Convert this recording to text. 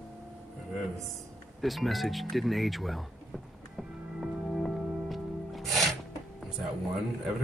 It is. This message didn't age well. Is that one evidence?